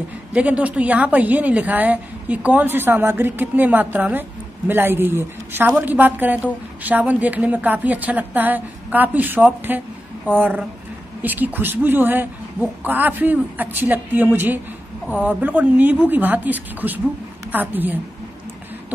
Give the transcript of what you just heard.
लेकिन दोस्तों यहाँ पर ये नहीं लिखा है कि कौन सी सामग्री कितने मात्रा में मिलाई गई है। साबुन की बात करें तो साबुन देखने में काफ़ी अच्छा लगता है, काफ़ी सॉफ्ट है और इसकी खुशबू जो है वो काफ़ी अच्छी लगती है मुझे और बिल्कुल नींबू की भांति इसकी खुशबू आती है। तो।